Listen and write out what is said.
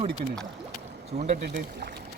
പിടിക്കുന്നുണ്ടോ ചൂണ്ടിട്ടിട്ട്.